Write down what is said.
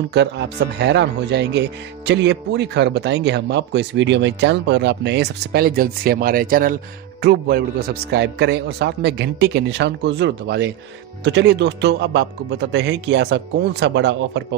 सुनकर आप सब हैरान हो जाएंगे। चलिए पूरी खबर बताएंगे हम आपको इस वीडियो में। चैनल पर आप नए सबसे पहले जल्द से हमारे चैनल ट्रू बॉलीवुड को सब्सक्राइब करें और साथ में घंटी के निशान को जरूर दबा दें। तो चलिए दोस्तों, अब आपको बताते हैं कि ऐसा कौन सा बड़ा ऑफर।